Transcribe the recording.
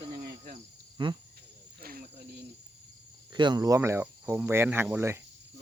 เป็นยังไงเครื่อง หืม เครื่องไม่ค่อยดีนี่ เครื่องรวมแล้ว ผมแหวนหักหมดเลย